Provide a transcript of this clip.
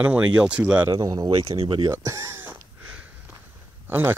I don't want to yell too loud. I don't want to wake anybody up. I'm not.